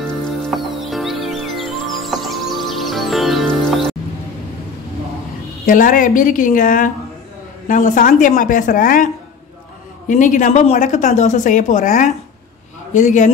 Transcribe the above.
எல்லாரும் எப்படி இருக்கீங்க? நான் உங்கள் சாந்தி அம்மா பேசுகிறேன். இன்றைக்கி நம்ம முடக்கத்தான் தோசை செய்ய போகிறேன். இதுக்கு என்ன